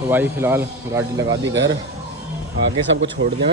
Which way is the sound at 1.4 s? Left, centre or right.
Right.